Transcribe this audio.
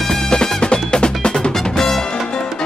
(no speech)